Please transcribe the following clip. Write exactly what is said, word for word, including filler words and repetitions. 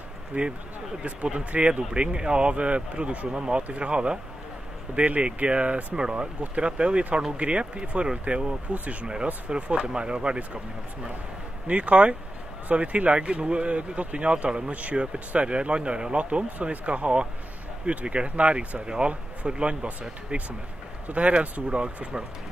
Vi, det er spådd en tredobling av produksjonen av mat ifra havet. Og det ligger Smøla godt til rette, og vi tar nå grep i forhold til å posisjonere oss for å få til mer av verdiskapninga på Smøla. Ny kai. Så har vi i tillegg nå gått inn i avtale om å kjøpe et større landareal attom, som vi skal ha utvikle et næringsareal for landbasert virksomhet. Så det her er en stor dag for Smøla.